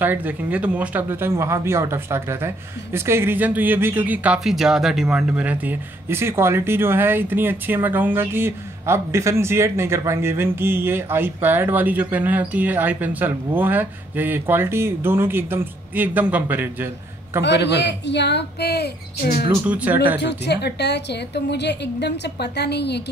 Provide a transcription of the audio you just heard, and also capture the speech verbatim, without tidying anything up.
Site देखेंगे तो most of the time वहाँ भी out of stock रहता है। इसका एक रीज़न तो ये भी क्योंकि काफ़ी ज़्यादा डिमांड में रहती है। इसकी क्वालिटी जो है इतनी अच्छी है, मैं कहूँगा कि आप डिफरेंशिएट नहीं कर पाएंगे इवन कि ये आईपैड वाली जो पेन होती है, आई पेंसिल वो है, या ये क्वालिटी दोनों की एकदम एकदम कंपेरेबल कंपेरेबल है। यहाँ पे ब्लूटूथ से अटैच होती है, अटैच है, तो मुझे एकदम से पता नहीं है कि।